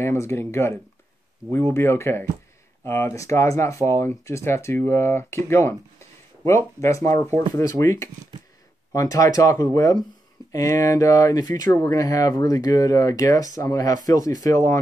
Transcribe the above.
Bama's getting gutted. We will be okay. The sky's not falling. Just have to keep going. Well, that's my report for this week on Tide Talk with Webb. And in the future, we're going to have really good guests. I'm going to have Filthy Phil on.